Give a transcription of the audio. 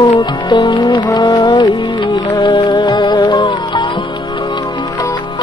तन्हाई है।